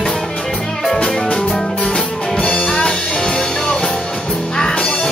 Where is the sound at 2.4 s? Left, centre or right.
Left.